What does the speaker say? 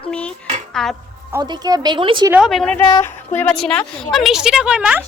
আর ওদিকে বেগুনি ছিল, বেগুনিটা খুঁজে পাচ্ছি না। ও মিষ্টিটা কই মা?